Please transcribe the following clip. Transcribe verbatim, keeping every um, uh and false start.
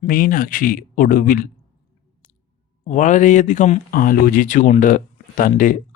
മീനാക്ഷി ഒടുവിൽ വളരെയധികം ആലോചിച്ചുകൊണ്ട് തന്റെ.